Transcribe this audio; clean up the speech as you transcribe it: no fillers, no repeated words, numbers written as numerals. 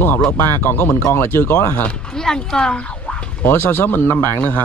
Cũng học lớp 3, còn có mình con là chưa có đó hả? Với anh con. Ủa sao sớm mình năm bạn nữa hả?